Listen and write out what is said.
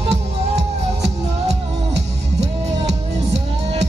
The world to know there is.